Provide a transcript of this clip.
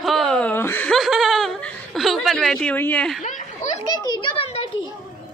हो ऊपर बैठी हुई है। उसके कीचो बंदर की।